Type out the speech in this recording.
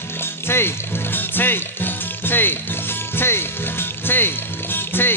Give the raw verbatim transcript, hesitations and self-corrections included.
T, T, T, T, T, T.